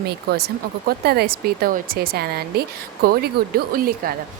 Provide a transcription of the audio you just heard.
మీకోసం ఒక కొత్త రెసిపీతో వచ్చేసానండి, కోడిగుడ్డు ఉల్లికారం.